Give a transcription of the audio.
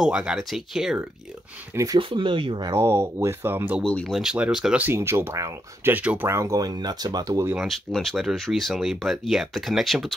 I got to take care of you. And if you're familiar at all with the Willie Lynch letters, because I've seen Judge Joe Brown going nuts about the Willie Lynch letters recently, but yeah, the connection between